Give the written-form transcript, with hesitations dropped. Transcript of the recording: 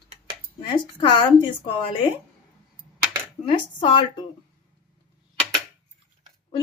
Next కారం తీసుకోవాలి. Next salt.